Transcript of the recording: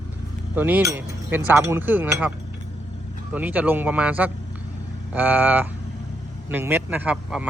ตัวนี้นี่เป็น3คูณครึ่งนะครับ ตัวนี้จะลงประมาณสัก1 เมตรนะครับประมาณ